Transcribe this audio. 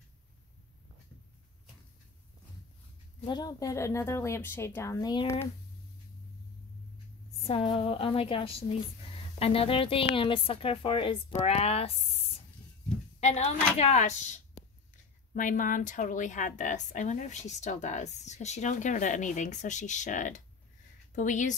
A little bit, another lampshade down there. So, oh my gosh, and these, another thing I'm a sucker for is brass. And oh my gosh, my mom totally had this. I wonder if she still does, because she don't get rid of anything, so she should. But we used